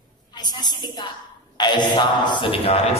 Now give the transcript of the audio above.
ऐसा से दिखा। ऐसा से दिखा।